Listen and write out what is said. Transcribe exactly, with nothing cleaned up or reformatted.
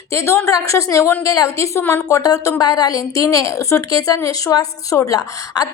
ते दोन राक्षस निघून गेल्यावर ती सुमन कोठारातून बाहेर आली आणि तिने सुटकेचा श्वास सोडला.